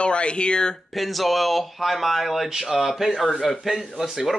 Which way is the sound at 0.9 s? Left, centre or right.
Centre.